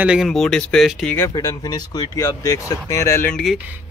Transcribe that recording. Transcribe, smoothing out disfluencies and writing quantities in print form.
लेकिन boot space ठीक है। Fit and finish quit की आप देख सकते हैं रेलेंट की।